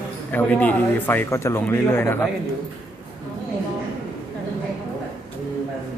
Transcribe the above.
LED ไฟก็จะลงเรื่อยๆนะครับ